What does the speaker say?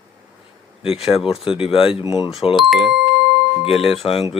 রিকশায় বসতে ডিভাইস মূল সড়কে গেলে স্বয়ংক্রিয়।